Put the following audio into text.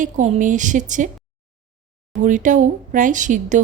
কমে এসেছে, ভুঁড়িটাও প্রায় সিদ্ধ।